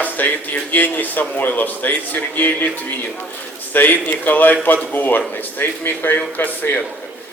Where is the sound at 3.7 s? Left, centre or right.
Left.